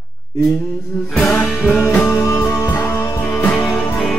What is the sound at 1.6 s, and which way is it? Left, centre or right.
Music, left.